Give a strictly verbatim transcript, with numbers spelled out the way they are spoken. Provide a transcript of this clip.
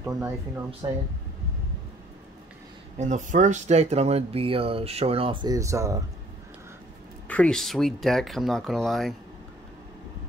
Knife, you know what I'm saying? And the first deck that I'm gonna be uh, showing off is a uh, pretty sweet deck, I'm not gonna lie.